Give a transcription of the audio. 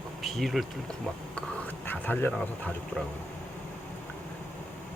그 비를 뚫고 막 다 살려나가서 다 죽더라고요.